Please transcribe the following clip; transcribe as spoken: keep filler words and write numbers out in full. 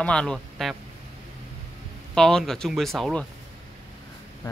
Man luôn, tép to hơn cả trung bê sáu luôn.